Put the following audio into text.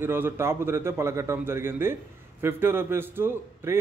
ఈరోజు టాప్ ధర అయితే పలకటం జరిగింది. 50 rupees to three.